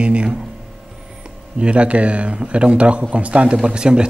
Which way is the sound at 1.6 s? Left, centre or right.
Right.